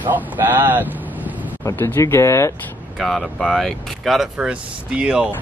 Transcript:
Not bad. What did you get? Got a bike. Got it for a steal.